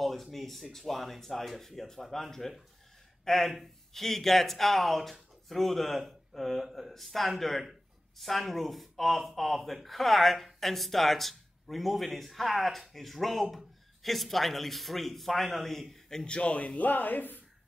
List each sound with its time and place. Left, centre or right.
0.0 s speech: centre
16.3 s a man's voice: left
16.5 s speech: left